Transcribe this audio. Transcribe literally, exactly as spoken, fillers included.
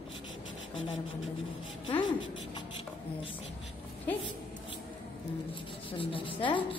Colour भर लेना। हाँ, ऐसे, ठीक। सुंदर सा।